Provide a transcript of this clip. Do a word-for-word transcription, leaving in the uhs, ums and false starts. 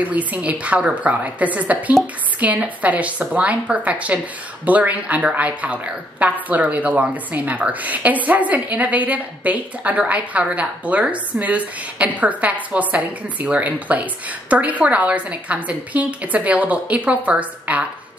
Releasing a powder product. This is the Pink Skin Fetish Sublime Perfection Blurring Under Eye Powder. That's literally the longest name ever. It says an innovative baked under eye powder that blurs, smooths, and perfects while setting concealer in place. thirty-four dollars and it comes in pink. It's available April first at